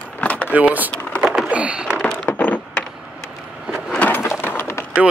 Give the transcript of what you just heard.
It was.